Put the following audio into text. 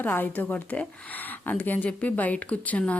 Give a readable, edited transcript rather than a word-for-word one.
రాయితో కొడితే. అందుకని చెప్పి బయట కూర్చున్నాను.